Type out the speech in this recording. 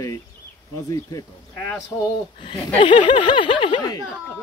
Fuzzy pickle. Asshole. Hey.